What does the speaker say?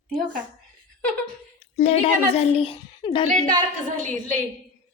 ती हो का? लय डार्क झाली. लय डार्क झाली लय.